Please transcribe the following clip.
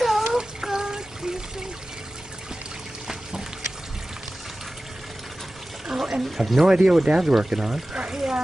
Oh, and I have no idea what Dad's working on. Yeah.